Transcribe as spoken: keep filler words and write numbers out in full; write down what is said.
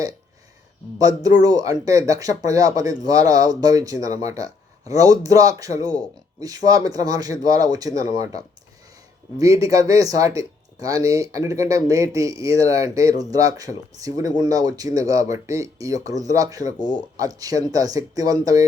భద్రుడు అంటే దక్ష ప్రజాపతి ద్వారా ఉద్భవించిందనమాట. రౌద్రాక్షలు విశ్వామిత్ర మహర్షి ద్వారా వచ్చిందనమాట. వీటికవే సాటి. కానీ అన్నిటికంటే మేటి ఏదైనా అంటే రుద్రాక్షలు. శివుని గుండా వచ్చింది కాబట్టి ఈ యొక్క రుద్రాక్షలకు అత్యంత శక్తివంతమైన.